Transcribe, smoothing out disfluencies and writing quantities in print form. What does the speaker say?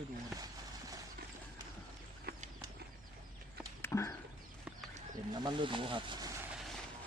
เห็นน้ำมันฤดูครับ